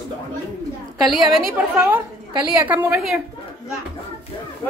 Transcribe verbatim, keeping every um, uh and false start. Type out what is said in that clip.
Kalía, vení, por favor. Kalía, come over here.